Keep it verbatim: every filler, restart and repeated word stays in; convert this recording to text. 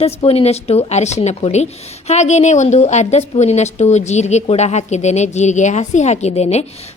ಸ್ಪೂನಿನಷ್ಟು ಅರಿಶಿನ ಪುಡಿ, ಹಾಗೆಯೇ ಒಂದು ಅರ್ಧ ಸ್ಪೂನಿನಷ್ಟು ಜೀರಿಗೆ ಕೂಡ ಹಾಕಿದ್ದೇನೆ. ಜೀರಿಗೆ ಹಸಿ ಹಾಕಿದ್ದೇನೆ.